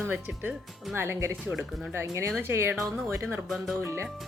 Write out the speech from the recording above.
വെച്ചിട്ട് ഒന്ന് അലങ്കരിച്ച് കൊടുക്കുന്നുണ്ട്. ഇങ്ങനെയൊന്നും ചെയ്യണമെന്ന് ഒരു നിർബന്ധവും ഇല്ല.